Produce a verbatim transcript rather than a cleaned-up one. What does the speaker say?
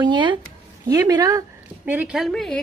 है। ये मेरा मेरे ख्याल में एक।